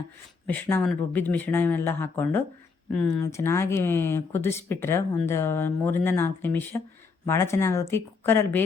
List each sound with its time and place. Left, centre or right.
0.4 s speech: centre